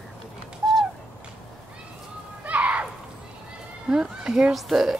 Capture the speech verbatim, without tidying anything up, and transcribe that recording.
Oh, here's the